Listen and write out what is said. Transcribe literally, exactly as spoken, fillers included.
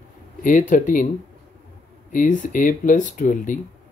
A thirteen is A plus twelve D.